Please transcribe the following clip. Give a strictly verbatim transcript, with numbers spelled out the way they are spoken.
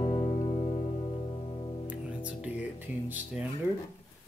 It's a D eighteen standard.